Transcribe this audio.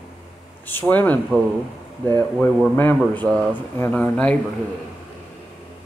Swimming pool that we were members of in our neighborhood.